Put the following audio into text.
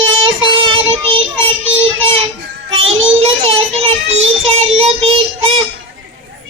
చేశారు బిడ్డ teacher. Training చేసిన టీచర్లు బిడ్డ.